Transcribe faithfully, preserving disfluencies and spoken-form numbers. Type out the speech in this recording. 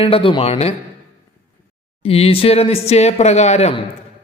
ണ്ടതുമാണ്. ഈശ്വര നിശ്ചയപ്രകാരം.